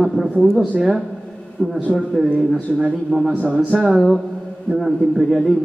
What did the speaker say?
Más profundo sea una suerte de nacionalismo más avanzado, de un antiimperialismo.